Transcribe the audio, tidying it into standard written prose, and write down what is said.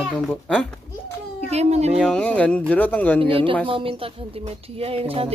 Tumpuk. Hah? Iki mana? Miyonge nggon jero teng nggon Mas. Ini udah mau minta ganti media yang cantik.